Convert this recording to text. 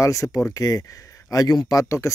Porque hay un pato que